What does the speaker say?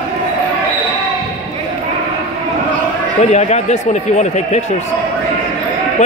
Wendy, I got this one if you want to take pictures.